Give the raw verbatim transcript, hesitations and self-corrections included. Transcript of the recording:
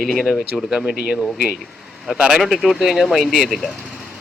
ഇങ്ങനെ വെച്ച് കൊടുക്കാൻ വേണ്ടി ഇങ്ങനെ നോക്കി നിൽക്കും. അത് തറയിലോട്ട് ഇട്ട് കൊടുത്തു കഴിഞ്ഞാൽ മൈൻഡ് ചെയ്യത്തില്ല.